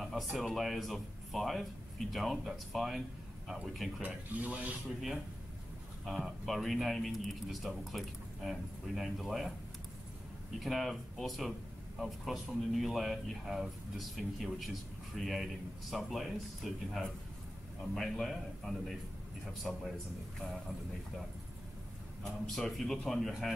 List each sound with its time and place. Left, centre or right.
0.0 s speech: centre
4.0 s speech: right
6.0 s speech: centre
10.6 s speech: centre
22.6 s speech: centre